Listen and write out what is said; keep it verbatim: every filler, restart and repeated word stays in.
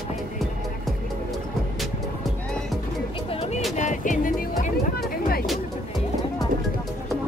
Ik ben nog niet in de, in de nieuwe Friesmarkt geweest.